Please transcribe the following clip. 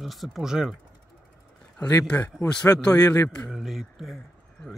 Da se poželi. Lipe, u sve to i lipe. Lipe.